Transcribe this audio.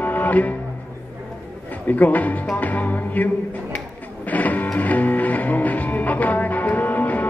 Yeah, because I'm stuck on you. Gonna stick like glue.